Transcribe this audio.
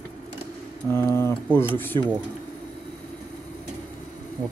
Позже всего. Вот.